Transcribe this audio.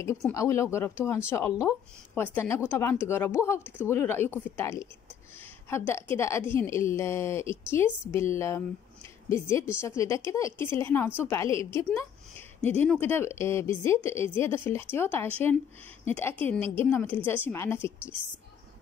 هتعجبكم قوي لو جربتوها ان شاء الله، وهستناكم طبعا تجربوها وتكتبوا لي رأيكم في التعليقات. هبدأ كده ادهن الكيس بالزيت بالشكل ده كده. الكيس اللي إحنا هنصب عليه الجبنة ندهنه كده بالزيت زيادة في الاحتياط عشان نتأكد ان الجبنة ما تلزقش معانا في الكيس.